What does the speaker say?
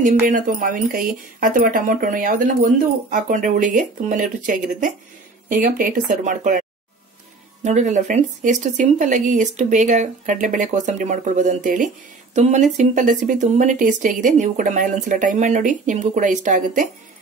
ನಿಂಬೆಹಣ್ಣು ಅಥವಾ ಮಾವಿನಕಾಯಿ ಅಥವಾ ಟೊಮೊಟೊ ಹಣ್ಣು ಯಾವ್ದನ್ನ ಒಂದು ಹಾಕೊಂಡ್ರೆ ಹುಳಿಗೆ ತುಂಬಾನೇ ರುಚಿಯಾಗಿರುತ್ತೆ. ಈಗ ಪ್ಲೇಟ್ ಸರ್ವ್ ಮಾಡ್ಕೊಳ್ಳೋಣ. ನೋಡಿರಲ್ಲ ಫ್ರೆಂಡ್ಸ್, ಎಷ್ಟು ಸಿಂಪಲ್ ಆಗಿ ಎಷ್ಟು ಬೇಗ ಕಡಲೆಬೇಳೆ ಕೋಸಂಬರಿ ಮಾಡ್ಕೊಳ್ಬೋದು ಅಂತೇಳಿ. ತುಂಬಾನೇ ಸಿಂಪಲ್ ರೆಸಿಪಿ, ತುಂಬಾನೇ ಟೇಸ್ಟಿಯಾಗಿದೆ. ನೀವು ಕೂಡ ಮನೇಲಿ ಒಂದ್ಸಲ ಟ್ರೈ ಮಾಡಿ ನೋಡಿ, ನಿಮಗೂ ಕೂಡ ಇಷ್ಟ ಆಗುತ್ತೆ.